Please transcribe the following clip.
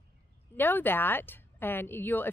Know that, and if